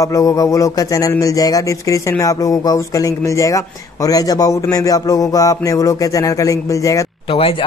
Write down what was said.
आप लोगों का व्लॉग का चैनल मिल जाएगा, डिस्क्रिप्शन में आप लोगों का उसका लिंक मिल जाएगा। और गाइस अबाउट में भी आप लोगों का अपने व्लॉग के चैनल का लिंक मिल जाएगा। तो गाइस।